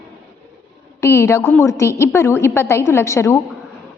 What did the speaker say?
T Raghumurthy ಇಬ್ಬರು 25 ಲಕ್ಷ ರು.